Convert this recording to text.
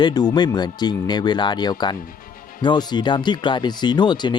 และดูไม่เหมือนจริงในเวลาเดียวกัน เงาสีดำที่กลายเป็นซีโนเจเน